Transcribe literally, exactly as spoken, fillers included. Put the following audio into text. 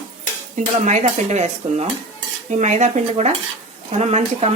ఇందులో మైదా పిండి వేసుకుందాం. ఈ మైదా పిండి కూడా మనం మంచి.